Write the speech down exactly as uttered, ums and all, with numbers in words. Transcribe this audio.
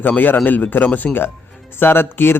அமைய ரணில் விக்ரமசிங்க, சரத் கீர்.